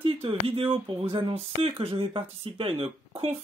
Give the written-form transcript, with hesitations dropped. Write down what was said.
Petite vidéo pour vous annoncer que je vais participer à une conférence.